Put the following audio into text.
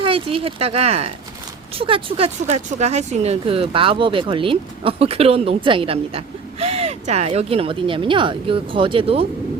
사야지 했다가 추가 추가 추가 추가 할 수 있는 그 마법에 걸린 그런 농장이랍니다. 자, 여기는 어디냐면요. 이거 거제도.